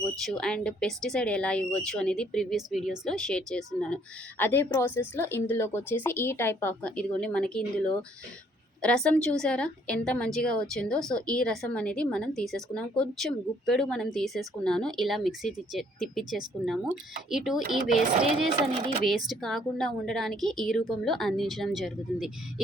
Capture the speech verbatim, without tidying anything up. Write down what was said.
ఇవ్వచ్చు and pesticide ఎలా ఇవ్వచ్చు అనేది ప్రీవియస్ వీడియోస్లో షేర్ చేస్తున్నాను. అదే ప్రాసెస్లో ఇందులోకి వచ్చేసి ఈ టైప్ ఆఫ్, ఇదిగోండి, మనకి ఇందులో రసం చూసారా ఎంత మంచిగా వచ్చిందో. సో ఈ రసం అనేది మనం తీసేసుకున్నాం. కొంచెం గుప్పెడు మనం తీసేసుకున్నాను. ఇలా మిక్సీ తిచ్చే తిప్పించేసుకున్నాము. ఇటు ఈ వేస్టేజెస్ అనేది వేస్ట్ కాకుండా ఉండడానికి ఈ రూపంలో అందించడం జరుగుతుంది.